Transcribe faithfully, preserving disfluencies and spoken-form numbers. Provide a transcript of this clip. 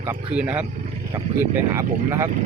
กลับคืนนะครับ กลับคืนไปหาผมนะครับ